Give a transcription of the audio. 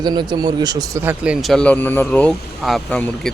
এই জন্য হচ্ছে মুরগি সুস্থ থাকলে ইনশাল্লাহ অন্যান্য রোগ আপনার মুরগি।